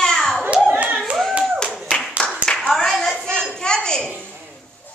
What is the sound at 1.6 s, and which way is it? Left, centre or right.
Clapping, centre.